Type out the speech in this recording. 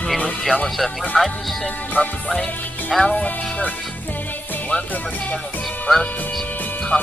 He was jealous of me. I'd be singing or playing piano in church. Linda McKinnon's presence.